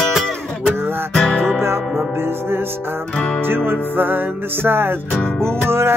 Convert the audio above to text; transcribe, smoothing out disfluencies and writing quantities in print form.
Well, I go about my business, I'm doing fine. Besides, what would I